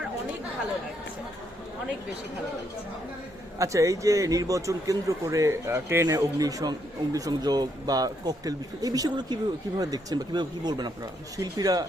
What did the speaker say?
অনেক ভালো লাগছে, অনেক বেশি ভালো লাগছে। আচ্ছা, এই যে নির্বাচন কেন্দ্র করে ট্রেনে অগ্নিসংযোগ বা ককটেল, এই বিষয়গুলো কিভাবে দেখছেন বা কিভাবে কি বলবেন আপনারা শিল্পীরা?